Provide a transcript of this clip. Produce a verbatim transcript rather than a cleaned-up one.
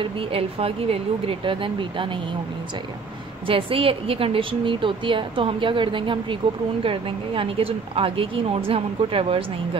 भी अल्फ़ा की value greater than beta नहीं होनी चाहिए। जैसे ही ये कंडीशन मीट होती है तो हम क्या कर देंगे, हम ट्री को प्रून कर देंगे, यानी कि जो आगे की नोड्स हैं हम उनको ट्रेवर्स नहीं कर।